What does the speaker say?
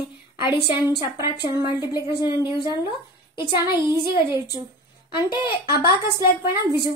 Addition, subtraction, multiplication and డివిజన్లో ఇది చాలా ఈజీగా చేయొచ్చు. అంటే అబాకస్ లేకపోయినా విజువల్.